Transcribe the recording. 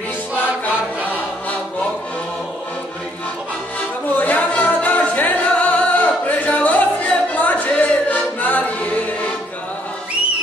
Prišla karta a Boh dobrý. Moja mladá žena prežalostne plače, narieka.